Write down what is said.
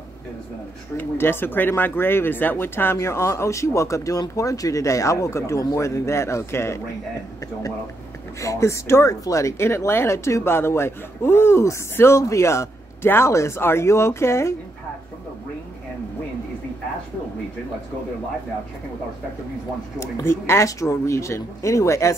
It has been an extremely Desecrated my grave. Is that what time you're on? Oh, she woke up doing poetry today. I woke up doing more than that. Okay. Historic flooding in Atlanta too, by the way. Ooh, Sylvia, Dallas, are you okay? Impact from the rain and wind is the Asheville region. Let's go there live now, checking with our Spectrum News 1's Jordan The Asheville region. Anyway, as